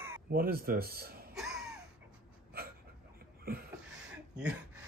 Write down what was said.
What is this? You.